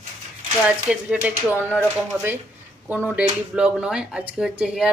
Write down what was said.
তো আজকের ভিডিওটা একটু অন্যরকম হবে, কোনো ডেলি ব্লগ নয়। আজকে হচ্ছে হেয়ার।